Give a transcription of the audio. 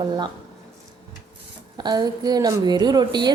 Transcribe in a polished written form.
அதுக்கு நம்ம வெறும் ரொட்டியே.